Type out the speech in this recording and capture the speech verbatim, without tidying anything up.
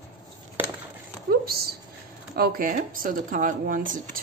Oops. Okay, so the card wants it.